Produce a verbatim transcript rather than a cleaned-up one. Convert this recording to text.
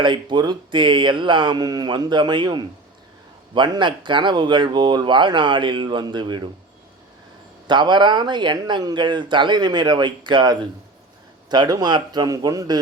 பொறுத்தே எல்லாமும் வந்தமையும். வண்ணக் கனவுகள் போல் வாழ்நாளில் வந்துவிடும். தவறான எண்ணங்கள் தலைநிமிர வைக்காது. தடுமாற்றம் கொண்டு.